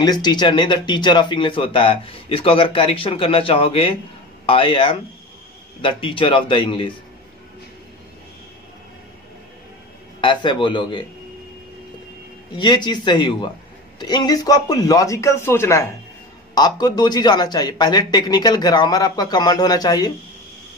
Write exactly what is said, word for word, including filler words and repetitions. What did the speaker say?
English teacher नहीं, the teacher of English होता है। इसको अगर करेक्शन करना चाहोगे, I am the teacher of the English, ऐसे बोलोगे, ये चीज सही हुआ। तो इंग्लिश को आपको लॉजिकल सोचना है। आपको दो चीज आना चाहिए, पहले टेक्निकल ग्रामर आपका कमांड होना चाहिए।